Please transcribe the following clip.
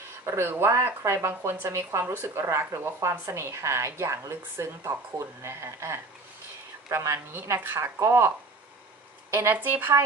หรือว่าใครบางคนจะมีความรู้สึกรักหรือว่าความเสน่หาอย่างลึกซึ้งต่อคุณนะคะประมาณนี้นะคะก็ energy ไพ่